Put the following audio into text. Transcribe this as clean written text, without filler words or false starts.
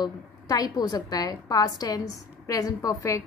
Type हो सकता है, past tense, present perfect.